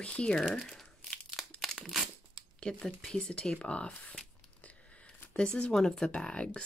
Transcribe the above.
Here, get the piece of tape off. This is one of the bags.